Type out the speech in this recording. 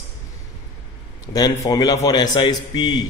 Then formula for SI is P.